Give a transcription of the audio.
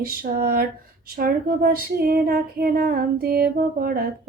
ঈশ্বর। স্বর্গবাসী রাখে নাম দেব পরাৎ।